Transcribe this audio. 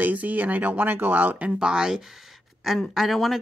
Lazy and I don't want to go out and buy, and I don't want to